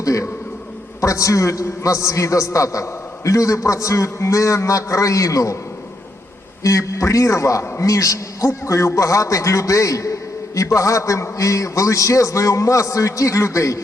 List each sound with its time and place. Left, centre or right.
0.0 s a man's voice: left
6.6 s a man's voice: left